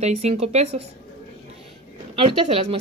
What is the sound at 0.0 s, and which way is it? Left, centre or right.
Speech, right.